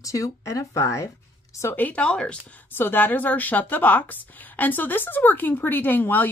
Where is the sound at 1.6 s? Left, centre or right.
Left.